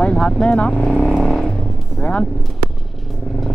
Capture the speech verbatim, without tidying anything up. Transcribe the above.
Mobile हाथ में है ना रेहान?